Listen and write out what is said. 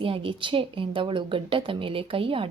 ಛೇ ಎಂದವಳು ಗಡ್ಡದ ಮೇಲೆ.